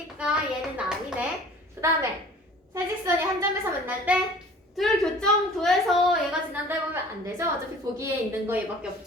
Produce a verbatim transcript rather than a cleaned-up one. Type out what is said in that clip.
그러니까 얘는 아니네. 그 다음에 세 직선이 한 점에서 만날 때 둘 교점 구해서 얘가 지난다 해보면 안 되죠? 어차피 보기에 있는 거 얘밖에 없죠.